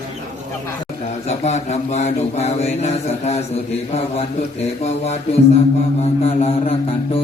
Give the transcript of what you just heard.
Sabbadhammānubhāvena sadā sotthī bhavantu te. Bhavatu sabbamaṅgalaṃ rakkhantu